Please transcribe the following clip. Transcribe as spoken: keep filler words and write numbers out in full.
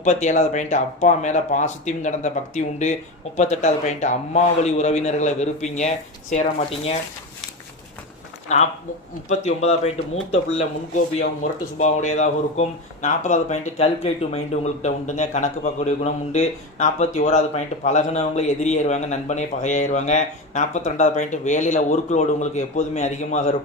முப்பத்தி ஏழாவது பாயிண்ட் அப்பா மேலே பாசத்தையும் கடந்த பக்தி உண்டு. முப்பத்தெட்டாவது பாயிண்ட் அம்மா வழி உறவினர்களை வெறுப்பீங்க, சேர மாட்டீங்க. நாப் முப்பத்தி ஒன்பதாவது பாயிண்ட் மூத்த பிள்ளை முன்கோபியாகவும் முரட்டு சுபாவம் உடையதாகவும் இருக்கும். நாற்பதாவது point calculative mind உங்கள்கிட்ட உண்டுங்க, கணக்கு பார்க்கக்கூடிய குணம் உண்டு. நாற்பத்தி ஓராவது பாயிண்ட் பழகுனவங்களே எதிரியாயிருவாங்க, நண்பனே பகையாயிருவாங்க. நாற்பத்தி ரெண்டாவது பாயிண்ட் வேலையில் ஒர்க் லோடு உங்களுக்கு எப்போதுமே அதிகமாக இருக்கும்.